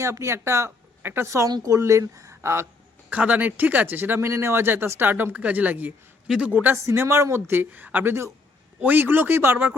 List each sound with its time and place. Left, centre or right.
0.0 s speech: right
1.0 s speech: right
1.6 s speech: right
3.1 s speech: centre
6.8 s speech: right